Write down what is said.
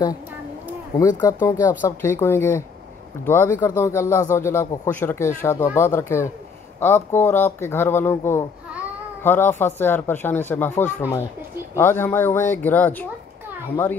उम्मीद करता हूँ कि आप सब ठीक होंगे। दुआ भी करता हूँ कि अल्लाह अज़्ज़ा आपको खुश रखे, शाद आबाद रखे, आपको और आपके घर वालों को हर आफत से, हर परेशानी से महफूज फरमाए। आज हम आए हुए हैं एक गैराज। हमारी।